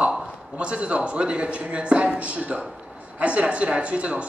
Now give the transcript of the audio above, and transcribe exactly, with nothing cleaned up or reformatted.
我们是这种所谓的一个全员参与式的，还是来是来去这种。